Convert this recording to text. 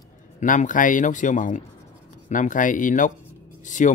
5 khay inox siêu mỏng, 5 khay inox siêu.